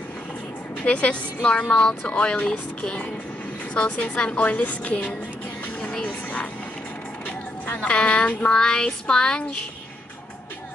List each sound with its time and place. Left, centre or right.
0.8 s a woman's voice: left
2.8 s a sound: centre
3.7 s a woman's voice: left
5.8 s music: left
7.2 s speech: left
8.5 s a sound: centre